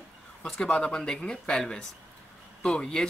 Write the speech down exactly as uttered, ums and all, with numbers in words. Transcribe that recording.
उसके बाद अपन देखेंगे पेल्विस। तो ये।